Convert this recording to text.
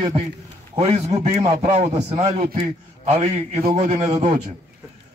Ko izgubi ima pravo da se naljuti, ali i do godine da dođe.